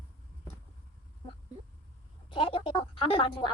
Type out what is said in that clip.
이렇게 해서 밥을 만든 거야.